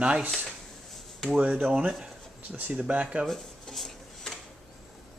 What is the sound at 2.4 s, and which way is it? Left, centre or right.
Speech, right.